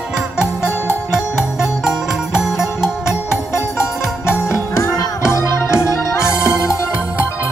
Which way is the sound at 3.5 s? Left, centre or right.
Left.